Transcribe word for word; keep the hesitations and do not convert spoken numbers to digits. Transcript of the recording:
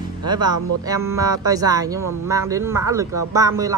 Đấy, và một em tay dài nhưng mà mang đến mã lực ba mươi lăm.